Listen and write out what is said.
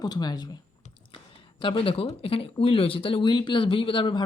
প্রথমে আসবে। তারপরে দেখো, এখানে উইল রয়েছে, তাহলে will plus V, তারপরে।